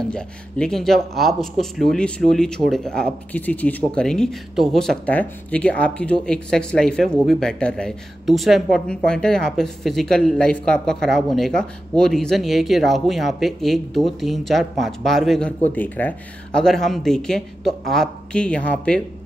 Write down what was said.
जाए। लेकिन जब आप उसको स्लोली स्लोली छोड़े, आप किसी चीज़ को करेंगी तो हो सकता है कि आपकी जो एक सेक्स लाइफ है वो भी बेटर रहे। दूसरा इंपॉर्टेंट पॉइंट है यहाँ पे फिजिकल लाइफ का आपका ख़राब होने का, वो रीज़न ये है कि राहु यहाँ पे 1 2 3 4 5 12वें घर को देख रहा है। अगर हम देखें तो आपकी यहाँ पे